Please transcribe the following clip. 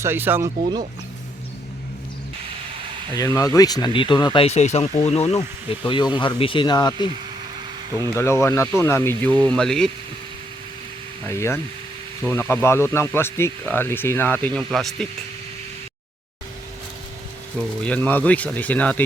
Sa isang puno. Ayan mga gawiks, nandito na tayo sa isang puno, no. Ito yung harvestin natin. Itong dalawa na to na medyo maliit. Ayan. So nakabalot ng plastic, alisin natin yung plastic. So yan mga gawiks, alisin natin.